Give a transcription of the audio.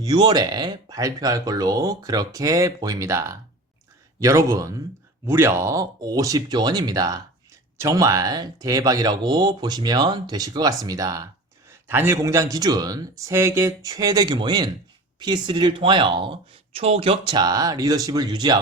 6월에 발표할 걸로 그렇게 보입니다. 여러분, 무려 50조 원입니다. 정말 대박이라고 보시면 되실 것 같습니다. 단일 공장 기준 세계 최대 규모인 P3를 통하여 초격차 리더십을 유지하고